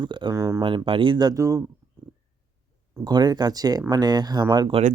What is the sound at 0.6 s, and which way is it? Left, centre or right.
Speech, right.